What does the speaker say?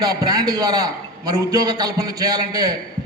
ఆ బ్రాండ్ ద్వారా మరి ఉద్యోగ కల్పన చేయాలంటే.